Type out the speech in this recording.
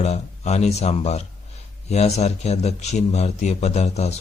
आणि सांबार यासारख्या दक्षिण भारतीय पदार्थासोबत.